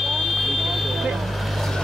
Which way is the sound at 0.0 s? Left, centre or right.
Centre.